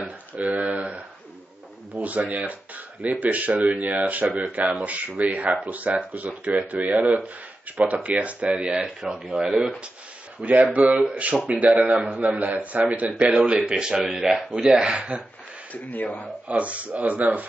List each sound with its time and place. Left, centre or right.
0.0 s a sound: right
2.0 s speech: right
9.0 s speech: centre
10.4 s speech: right
13.4 s speech: centre
14.9 s speech: right
15.7 s speech: left
16.4 s speech: right